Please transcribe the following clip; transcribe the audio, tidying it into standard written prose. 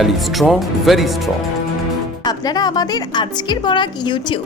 Strong, very strong. আপনারা আমাদের আজকের বরাক ইউটিউব।